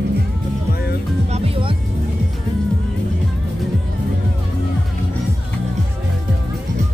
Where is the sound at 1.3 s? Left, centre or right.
Right.